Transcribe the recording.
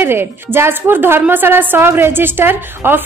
Raid. Jajpur Dharamshala sub registrar.